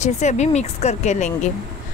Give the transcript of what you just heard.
अच्छे से अभी मिक्स करके लेंगे।